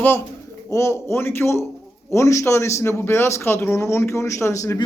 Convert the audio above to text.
O 12 13 tanesine bu beyaz kadronun 12-13 tanesine bir